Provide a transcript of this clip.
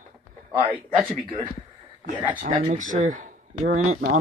All right, that should be good. Yeah, that should be good. Make sure you're in it.